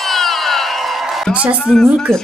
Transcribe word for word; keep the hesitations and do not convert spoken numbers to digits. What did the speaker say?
Під час лінійки.